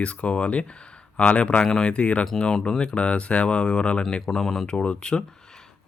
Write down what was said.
తీసుకోవాలి. ఆలయ ప్రాంగణం అయితే ఈ రకంగా ఉంటుంది. ఇక్కడ సేవా వివరాలన్నీ కూడా మనం చూడవచ్చు.